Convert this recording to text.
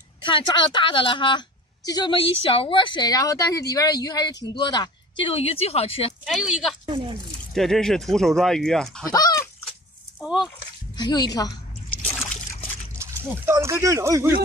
看抓到大的了哈，这就这么一小窝水，然后但是里边的鱼还是挺多的，这种鱼最好吃。来又一个，这真是徒手抓鱼啊！啊！哦，又一条。大的在这儿呢，哎呦！